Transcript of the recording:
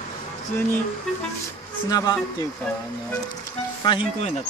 普通に砂場っていうか、海浜公園だ。